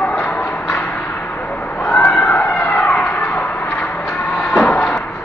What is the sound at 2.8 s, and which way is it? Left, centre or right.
Vehicle, left.